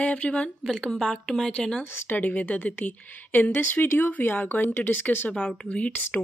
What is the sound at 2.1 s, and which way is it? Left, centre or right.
Speech, left.